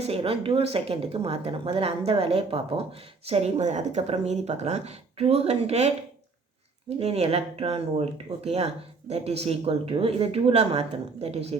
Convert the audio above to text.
செய்கிறோம்? ஜூல் செகண்டுக்கு மாற்றணும். முதல்ல அந்த வேலையை பார்ப்போம். சரி, அதுக்கப்புறம் மீதி பார்க்கலாம். 200 million electron volt, ஓகேயா? That is equal to, இதை ஜூலாக மாற்றணும். That is.